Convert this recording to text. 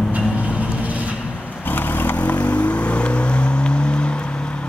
(no speech)